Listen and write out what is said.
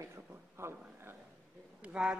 Polygon.